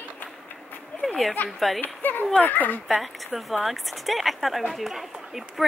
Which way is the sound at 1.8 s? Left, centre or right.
Left.